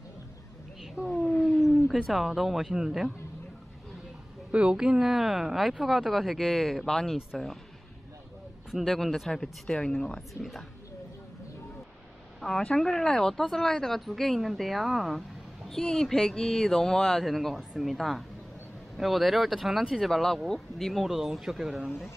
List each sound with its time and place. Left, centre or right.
1.0 s speech: centre
2.0 s speech: centre
4.5 s speech: centre
8.7 s speech: centre
12.4 s speech: centre